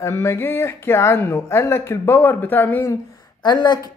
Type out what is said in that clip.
اما جه يحكي عنه قال لك ال power بتاع مين؟ قال لك.